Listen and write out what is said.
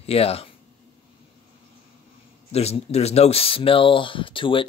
Yeah. There's no smell to it.